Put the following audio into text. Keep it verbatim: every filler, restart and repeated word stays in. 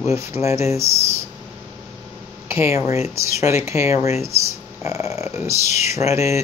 With lettuce, carrots, shredded carrots, uh, shredded.